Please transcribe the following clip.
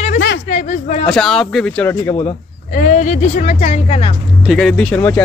Subscribers बढ़ाओ। अच्छा आपके भी, चलो ठीक है बोलो। रिद्धि शर्मा चैनल का नाम। ठीक है, रिद्धि शर्मा।